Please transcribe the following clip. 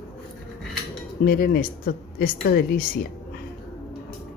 Miren esto, esta delicia.